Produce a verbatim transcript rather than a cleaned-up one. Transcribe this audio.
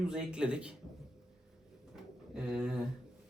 Ekledik. Ee,